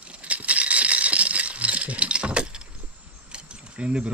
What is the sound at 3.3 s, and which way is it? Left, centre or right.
Keys jangling, right.